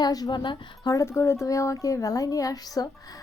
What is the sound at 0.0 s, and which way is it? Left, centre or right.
Speech, left.